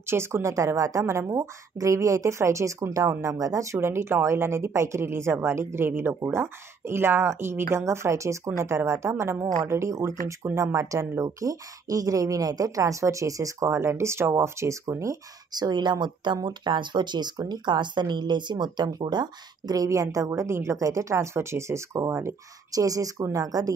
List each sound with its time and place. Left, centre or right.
0.0 s speech: right
15.5 s a woman's voice: right